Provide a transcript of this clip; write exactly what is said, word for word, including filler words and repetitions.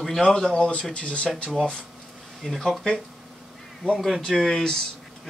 We know that all the switches are set to off in the cockpit. What I'm going to do is